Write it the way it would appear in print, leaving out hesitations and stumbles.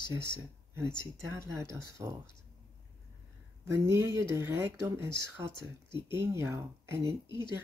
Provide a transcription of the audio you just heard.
Zessen. En het citaat luidt als volgt. Wanneer je de rijkdom en schatten die in jou en in iedereen